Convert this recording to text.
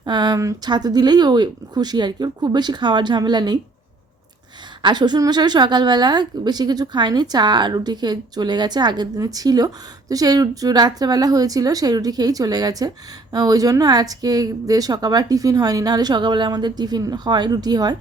ছাতু দিলেই ও খুশি আর কি, ওর খুব বেশি খাওয়ার ঝামেলা নেই। আর শ্বশুরমশাই সকালবেলা বেশি কিছু খায়নি, চা আর রুটি খেয়ে চলে গেছে, আগের দিনে ছিল তো সেই রুটি রাত্রেবেলা হয়েছিল, সেই রুটি খেয়েই চলে গেছে। ওই জন্য আজকে সকালবেলা টিফিন হয়নি, নাহলে সকালবেলা আমাদের টিফিন হয়, রুটি হয়।